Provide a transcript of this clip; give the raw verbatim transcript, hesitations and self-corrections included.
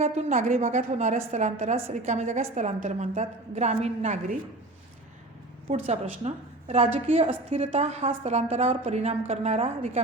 भागातून नागरी भागात होणाऱ्या स्थलांतरास रिकाम्या जागा स्थलांतर म्हणतात. ग्रामीण नागरी. पुढचा प्रश्न, राजकीय अस्थिरता हा स्थलांतरावर परिणाम करणारा रिकाम्या.